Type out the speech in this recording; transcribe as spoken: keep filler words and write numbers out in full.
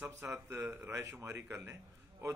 सब साथ राय शुमारी कर लें। और।